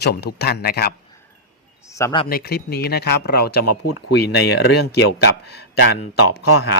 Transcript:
ชมทุกท่านนะครับ สำหรับในคลิปนี้นะครับเราจะมาพูดคุยในเรื่องเกี่ยวกับการตอบข้อหา